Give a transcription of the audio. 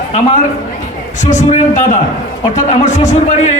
আমার শ্বশুরের দাদা, অর্থাৎ আমার শ্বশুর বাড়ি।